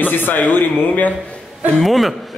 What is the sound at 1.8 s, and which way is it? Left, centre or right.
Speech, centre.